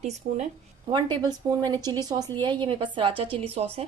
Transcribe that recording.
Teaspoon है। 1 table spoon मैंने chilli sauce लिया है, ये मेरे पास sriracha chilli sauce है।